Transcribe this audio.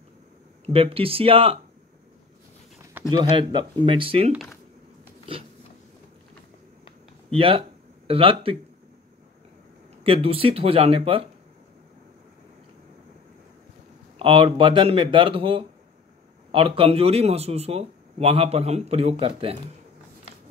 बेप्टिसिया जो है मेडिसिन, यह रक्त के दूषित हो जाने पर और बदन में दर्द हो और कमजोरी महसूस हो, वहाँ पर हम प्रयोग करते हैं।